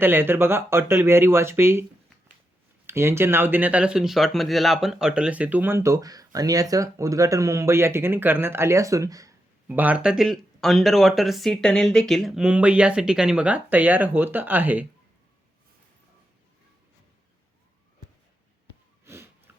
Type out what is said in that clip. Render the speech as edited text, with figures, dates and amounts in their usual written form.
आले आहे? तर बघा, अटल बिहारी वाजपेयी यांचे नाव देण्यात आलं असून शॉर्टमध्ये त्याला आपण अटल सेतू म्हणतो आणि याचं उद्घाटन मुंबई या ठिकाणी करण्यात आले असून भारतातील under water C tunnel देखील मुंबई याच ठिकाणी बघा तयार होत आहे.